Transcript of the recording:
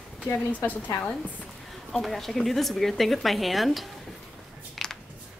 Do you have any special talents? Oh my gosh, I can do this weird thing with my hand.